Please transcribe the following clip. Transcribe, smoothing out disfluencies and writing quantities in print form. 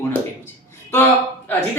પૂર્ણ કર્યું છે. તો.